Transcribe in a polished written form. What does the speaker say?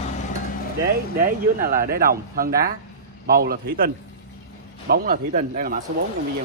Đế dưới này là đế đồng, thân đá, bầu là thủy tinh, bóng là thủy tinh. Đây là mã số 4 trong video.